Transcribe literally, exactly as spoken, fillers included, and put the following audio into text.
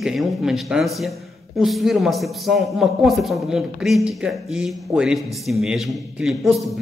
Em última instância, possuir uma acepção, uma concepção do mundo crítica e coerente de si mesmo, que lhe possibilita.